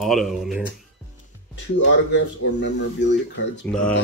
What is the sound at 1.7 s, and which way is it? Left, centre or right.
Speech, left.